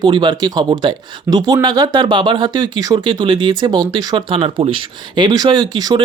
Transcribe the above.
পরিবারকে খবর দেয়। দুপুর নাগাদ তার বাবার হাতে ওই কিশোরকে তুলে দিয়েছে মন্তেশ্বর থানার পুলিশ। এ বিষয়ে ওই কিশোরের